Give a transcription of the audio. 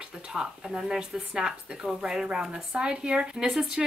to the top. And then there's the snaps that go right around the side here. And this is to